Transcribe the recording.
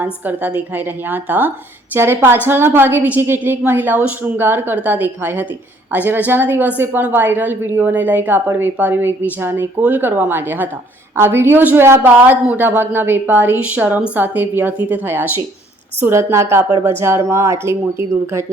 Dance કરતા દેખાઈ રહ્યા હતા, જ્યારે પાછળના ભાગે બીજી કેટલીક મહિલાઓ શૃંગાર કરતા દેખાઈ હતી. આજે રજાના દિવસે પણ વાયરલ વિડીયોને લઈ કાપડ વેપારીઓ એકબીજાને કોલ કરવા માંડ્યા હતા. આ વિડીયો જોયા બાદ મોટાભાગના વેપારી શરમ સાથે વ્યથિત થયા છે. સુરતના કાપડ બજારમાં આટલી મોટી દુર્ઘટના.